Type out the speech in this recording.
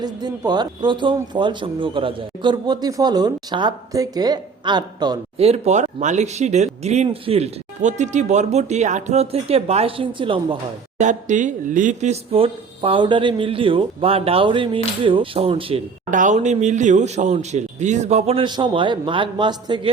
দিন পর প্রথম ফল সংগ্রহ করা যায়। একর প্রতি ফলন 7 থেকে 8 টন। এরপর মালিক সিডের গ্রিন ফিল্ড। প্রতিটি বরবটি 18 থেকে 22 ইঞ্চি লম্বা হয়। চারটি leaf spot, powdery mildew বা ডাউনি মিলডিউ সহনশীল। ডাউনি মিলডিউ সহনশীল। বীজ বপনের সময় মাঘ মাস থেকে।